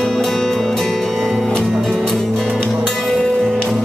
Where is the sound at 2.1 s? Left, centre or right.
Centre.